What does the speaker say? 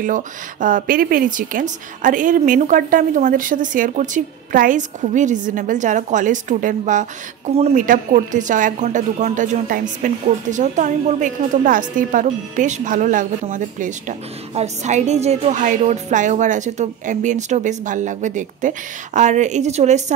Peri peri chickens. আর এর menu কার্ডটা আমি তোমাদের সাথে শেয়ার করছি। প্রাইস খুবই রিজনেবল। যারা কলেজ স্টুডেন্ট বা কোনো মিট আপ করতে চাও, 1 ঘন্টা 2 ঘন্টার জন্য টাইম স্পেন্ড করতে চাও, তো আমি বলবো এখানে তোমরা আসতেই পারো, বেশ ভালো লাগবে তোমাদের প্লেসটা। আর সাইডেই যেহেতু high road flyover আছে, তো অ্যাম্বিয়েন্সটাও বেশ ভালো লাগবে দেখতে। আর এই যে চলে এসছে।